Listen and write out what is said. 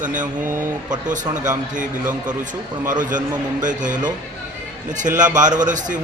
અને હું પટોસણ ગામથી બિલોંગ કરું છું, પણ મારો જન્મ મુંબઈ થયેલો અને છેલ્લા 12 વર્ષથી.